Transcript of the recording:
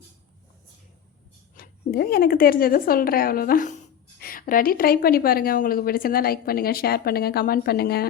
இது எனக்கு தெரிஞ்சதை சொல்கிறேன், அவ்வளோதான். ஒரு வாட்டி ட்ரை பண்ணி பாருங்கள். உங்களுக்கு பிடிச்சிருந்தா லைக் பண்ணுங்கள், ஷேர் பண்ணுங்கள், கமெண்ட் பண்ணுங்கள்.